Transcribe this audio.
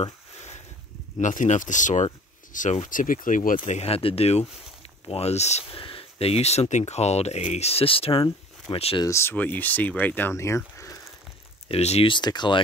Nothing of the sort. So typically what they had to do was they used something called a cistern, which is what you see right down here. It was used to collect